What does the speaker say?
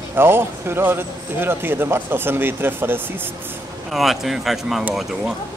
Ja, hur har tiden varit då sen vi träffades sist? Ja, att ungefär som man var då.